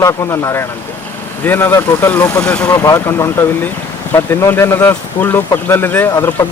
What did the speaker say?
ಹಾಕೊಂಡ ನಾರಾಯಣ ಅಂತ. ಇದೇನದ ಟೋಟಲ್ ಲೋಪದೋಷಗಳು ಭಾಳ ಕಂಡು ಹೊಂಟಾವ ಇಲ್ಲಿ. ಮತ್ತು ಇನ್ನೊಂದೇನದ, ಸ್ಕೂಲು ಪಕ್ಕದಲ್ಲಿದೆ, ಅದ್ರ ಪಕ್ಕ.